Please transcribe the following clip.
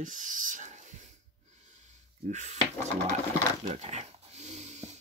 Oof, it's a lot, but okay.